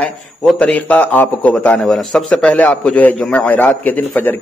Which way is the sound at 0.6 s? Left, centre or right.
Centre.